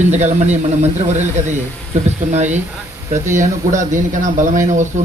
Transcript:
చూపించగలమని మన మంత్రివర్యులకి అది చూపిస్తున్నాయి. ప్రతి ఏనుగు కూడా దీనికన్నా బలమైన వస్తువు.